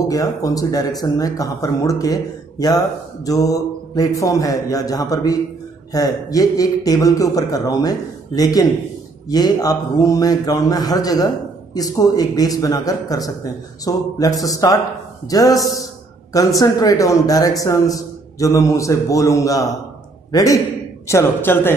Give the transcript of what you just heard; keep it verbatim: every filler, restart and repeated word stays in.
गया, कौन सी डायरेक्शन में कहाँ पर मुड़ के, या जो प्लेटफॉर्म है या जहाँ पर भी है, ये एक टेबल के ऊपर कर रहा हूँ मैं, लेकिन ये आप रूम में, ग्राउंड में, हर जगह इसको एक बेस बनाकर कर सकते हैं। So let's start, just concentrate on directions जो मैं मुंह से बोलूंगा। रेडी? चलो चलते हैं।